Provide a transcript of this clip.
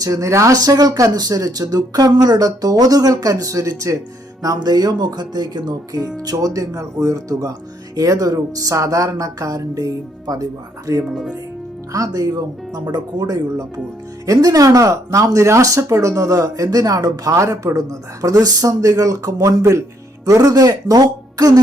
നിരാശകൾക്കനുസരിച്ച്, ദുഃഖങ്ങളുടെ തോതുകൾക്കനുസരിച്ച് നാം ദൈവമുഖത്തേക്ക് നോക്കി ചോദ്യങ്ങൾ ഉയർത്തുക ഏതൊരു സാധാരണക്കാരന്റെയും പതിവാണ്. പ്രിയമുള്ളവരെ, ആ ദൈവം നമ്മുടെ കൂടെയുള്ളപ്പോൾ എന്തിനാണ് നാം നിരാശപ്പെടുന്നത്? എന്തിനാണ് ഭാരപ്പെടുന്നത്? പ്രതിസന്ധികൾക്ക് മുൻപിൽ വെറുതെ നോക്കി.